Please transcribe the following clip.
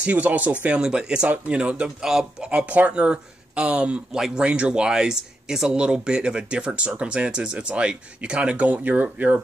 He was also family, but it's, you know, a partner, like Ranger wise, is a little bit of a different circumstances. It's like you kind of go, you're